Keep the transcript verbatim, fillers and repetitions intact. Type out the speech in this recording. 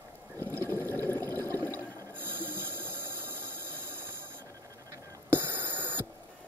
(no speech)